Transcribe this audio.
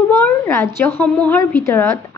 পূবৰ ৰাজ্যসমূহৰ ভিতৰত।